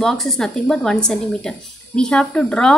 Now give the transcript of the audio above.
Box is nothing but 1 centimeter. We have to draw.